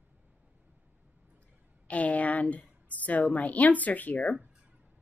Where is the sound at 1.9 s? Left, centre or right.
Left.